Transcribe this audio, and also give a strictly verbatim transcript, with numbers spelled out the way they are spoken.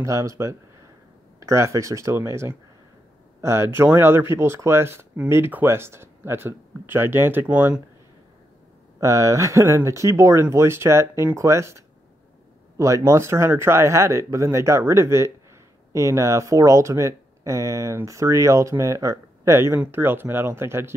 Sometimes, but the graphics are still amazing. Uh, join other people's quest mid-quest. That's a gigantic one. Uh, and then the keyboard and voice chat in quest. Like Monster Hunter Tri had it, but then they got rid of it in uh, four Ultimate and three Ultimate, or yeah, even three Ultimate, I don't think had